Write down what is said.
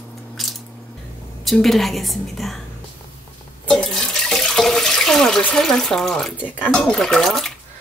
준비를 하겠습니다. 제가 홍합을 삶아서 이제 까놓은 거고요.